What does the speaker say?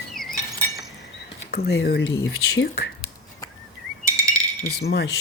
Клей олівчик. Змащую.